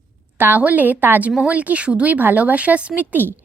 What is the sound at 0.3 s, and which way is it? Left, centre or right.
A woman's voice, right.